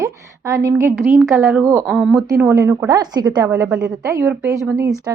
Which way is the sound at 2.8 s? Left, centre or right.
Right.